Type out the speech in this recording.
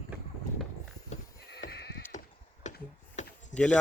गेल्या.